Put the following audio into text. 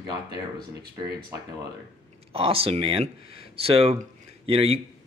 We got there, it was an experience like no other. Awesome, man. So, you know, you.